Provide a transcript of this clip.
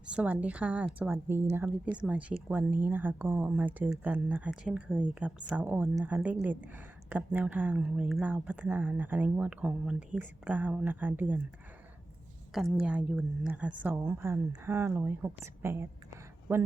สวัสดีค่ะ สวัสดีนะคะพี่พี่ๆสมาชิกวันนี้นะคะ ก็มาเจอกันนะคะ เช่นเคยกับสาวออนนะคะ เลขเด็ดกับแนวทางหวยลาวพัฒนานะคะ ในงวดของวันที่ 19 นะคะ เดือน กันยายนนะคะ 2568 วัน